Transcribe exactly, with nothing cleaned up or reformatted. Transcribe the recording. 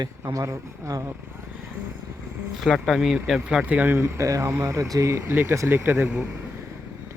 আমার ফ্ল্যাটটা আমি ফ্ল্যাট থেকে আমি আমার যেই লেকটা আছে লেকটা দেখবো।